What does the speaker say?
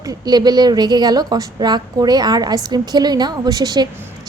লেভেলের রেগে গেল, রাগ করে আর আইসক্রিম খেলোই না। অবশেষে।